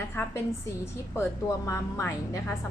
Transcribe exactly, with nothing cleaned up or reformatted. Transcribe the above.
นะคะ เป็นสีที่เปิดตัวมาใหม่นะคะ